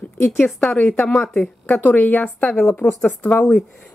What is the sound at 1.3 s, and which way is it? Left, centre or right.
A woman's voice, left.